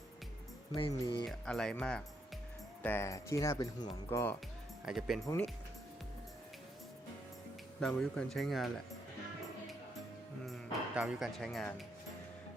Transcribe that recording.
ไม่มีอะไรมาก แต่ที่น่าเป็นห่วงก็อาจจะเป็นพวกนี้ ตามอายุการใช้งานแหละ ตามอายุการใช้งาน